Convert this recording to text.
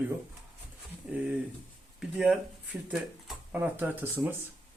Bir diğer filtre anahtar tasımız.